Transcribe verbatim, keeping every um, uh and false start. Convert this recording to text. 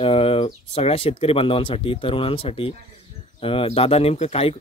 सगळ्या शेतकरी बांधवांसाठी, तरुणांसाठी दादा नेमकं काय?